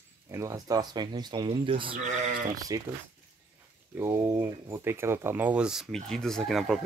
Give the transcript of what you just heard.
As instalações não estão úmidas, estão secas. Eu vou ter que adotar novas medidas aqui na propriedade.